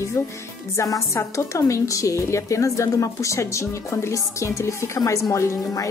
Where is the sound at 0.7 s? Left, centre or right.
Left.